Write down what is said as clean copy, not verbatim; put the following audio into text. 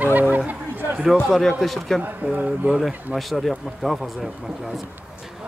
Playoff'lar yaklaşırken böyle maçlar yapmak, daha fazla yapmak lazım.